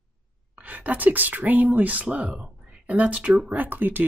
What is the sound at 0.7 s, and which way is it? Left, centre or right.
Speech, right.